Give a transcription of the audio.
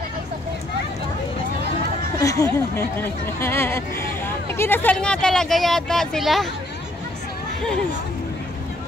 Kinasal nga talaga yata sila.